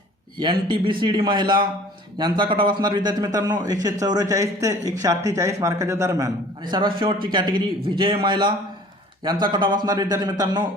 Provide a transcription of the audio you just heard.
NTBCD महिला यांचा cut off असणार विद्यार्थी मित्रांनो 144 ते 148 मार्काच्या दरम्यान. आणि सर्वात शेवटची कॅटेगरी व्हीजे महिला यांचा कट ऑफ असणार विद्यार्थी मित्रांनो.